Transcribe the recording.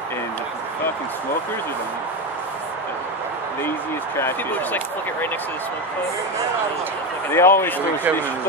And the fucking smokers are the laziest trash. People just like flick it right next to the smoke pipe. They always throw shit.